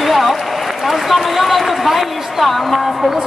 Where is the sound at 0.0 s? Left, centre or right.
Centre.